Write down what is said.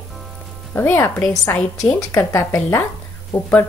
હવે આપણે side change કરતા પહેલાં ઉપર.